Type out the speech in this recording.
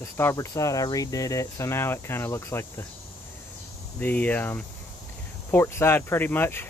The starboard side, I redid it, so now it kind of looks like the port side pretty much.